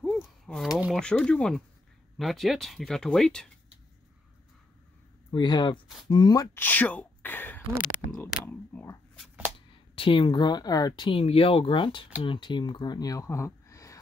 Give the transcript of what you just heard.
Ooh, I almost showed you one. Not yet. You got to wait. We have Machoke. Oh, a little down more. Team Grunt, or Team Yell Grunt. Team Grunt Yell. Huh?